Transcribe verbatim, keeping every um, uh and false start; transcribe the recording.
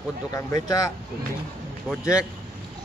Tukang becak, Gojek.